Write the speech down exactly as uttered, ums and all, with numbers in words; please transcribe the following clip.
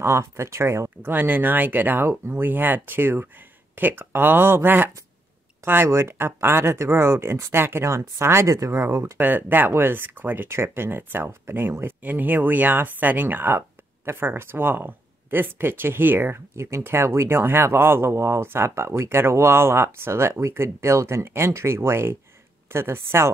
Off the trail. Glenn and I got out and we had to pick all that plywood up out of the road and stack it on side of the road. But that was quite a trip in itself. But anyways, and here we are setting up the first wall. This picture here, you can tell we don't have all the walls up, but we got a wall up so that we could build an entryway to the cellar.